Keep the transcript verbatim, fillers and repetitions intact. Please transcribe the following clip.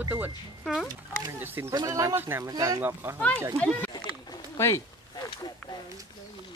ទួត អញទៅស៊ីនទៅបានឆ្នាំតែងាប់អស់ហើយចេញពីរ។